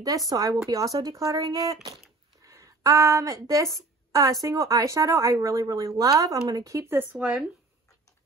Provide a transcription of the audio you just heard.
This, so I will be also decluttering it. This single eyeshadow I really, really love. I'm going to keep this one.